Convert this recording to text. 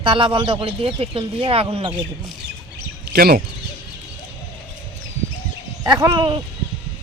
তালা বন্ধ করে দিয়ে পেট্রোল দিয়ে আগুন লাগিয়ে দিব। কেন? এখন।